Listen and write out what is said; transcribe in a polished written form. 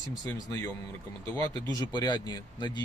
Всім своїм знайомим рекомендувати. Дуже порядні, надійні.